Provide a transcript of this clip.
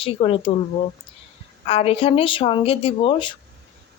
করে তুলব। আর এখানে সঙ্গে দিব।